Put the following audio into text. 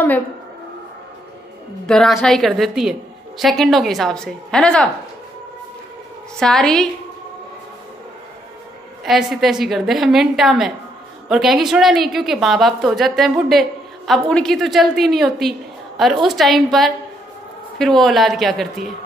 में धराशायी कर देती है सेकंडों के हिसाब से, है ना साहब? सारी ऐसी तैसी कर दे मिनटा में, और कहेंगी सुना नहीं, क्योंकि माँ बाप तो हो जाते हैं बूढ़े, अब उनकी तो चलती नहीं होती, और उस टाइम पर फिर वो औलाद क्या करती है।